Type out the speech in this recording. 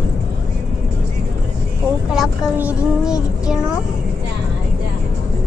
പൂക്കളൊക്കെ വിരിഞ്ഞിരിക്കണു.